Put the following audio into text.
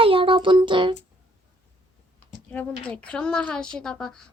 여러분들. 여러분들 그런 말 하시다가.